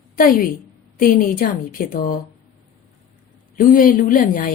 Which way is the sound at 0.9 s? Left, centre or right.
Left.